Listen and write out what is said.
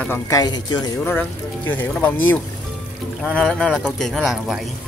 Còn cây thì chưa hiểu nó bao nhiêu. Nó là câu chuyện nó là vậy.